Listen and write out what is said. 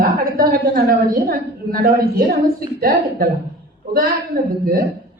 அடுத்த கட்ட நடவடிக்கையை நாங்கள் ஸ்ட்ரிக்டா எடுக்கலாம். உதாரணத்துக்கு